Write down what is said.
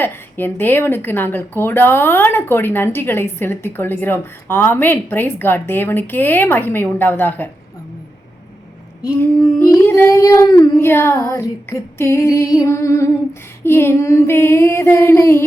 என் தேவனுக்கு நாங்கள் கோடான கோடி நன்றிகளை செலுத்திக் கொள்கிறோம். ஆமேன். Price God. தேவனுக்கே மகிமை உண்டாவதாக. இதயம் யாருக்கு தெரியும் என் வேதனை?